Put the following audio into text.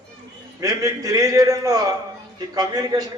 మేము మీకు తెలియజేయడంలో ఈ కమ్యూనికేషన్.